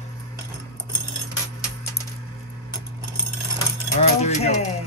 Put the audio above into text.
All right, there you go.